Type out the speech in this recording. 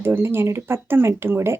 അതുകൊണ്ട് ഞാനൊരു 10 മിനിറ്റും കൂടെ.